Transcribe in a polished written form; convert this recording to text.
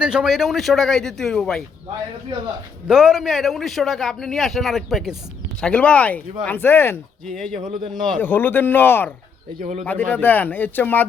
সময় এটা 1900 টাকায় দিতে হইব ভাই। ভাই, এটা 2000। ধর মিয়া, এটা 1900 টাকা। আপনি নিয়ে আসেন আরেক প্যাকেজ। শাকিল ভাই। জি ভাই। আনছেন? জি, এই যে হলুদের নর। এই হলুদের নর। এই যে হলুদের মাদিটা দেন, এই হচ্ছে।